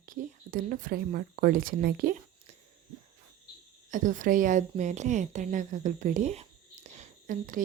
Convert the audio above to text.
ಹಾಕಿ ಅದನ್ನು ಫ್ರೈ ಮಾಡ್ಕೊಳ್ಳಿ ಚೆನ್ನಾಗಿ. ಅದು ಫ್ರೈ ಆದಮೇಲೆ ತಣ್ಣಗಾಗಲು ಬಿಡಿ. ನಂತರ.